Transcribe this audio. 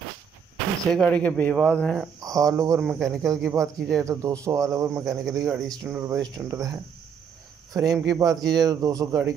पीछे गाड़ी के बेआवाज़ हैं। All over mechanical की बात की जाए तो दोस्तों all over mechanical गाड़ी standard by standard है। फ्रेम की बात की जाए तो दोस्तों गाड़ी।